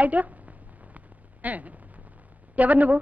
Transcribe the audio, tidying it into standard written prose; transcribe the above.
ఎవరు నువ్వు?